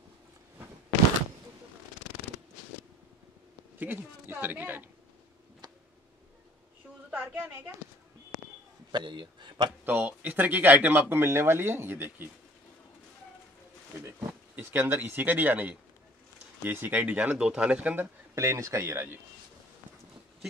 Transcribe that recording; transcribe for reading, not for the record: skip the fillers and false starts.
ठीक है जी, इस तरीके का आइटम। शूज उतार के आने हैं क्या? जाइए पर तो इस तरीके की आइटम आपको मिलने वाली है। ये देखिए, ये देखो, इसके अंदर इसी का डिजाइन है, ये इसी का ही डिजाइन है, दो थान है इसके अंदर, प्लेन इसका ये रहा जी। ठीक।